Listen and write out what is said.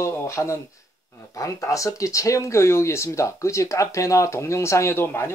하는 방 따습기 체험 교육이 있습니다. 그지 카페나 동영상에도 많이.